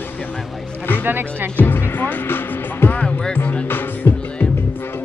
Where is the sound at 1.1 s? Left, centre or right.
Right.